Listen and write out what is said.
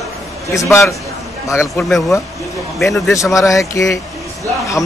इस बार भागलपुर में हुआ। मेन उद्देश्य हमारा है कि हम।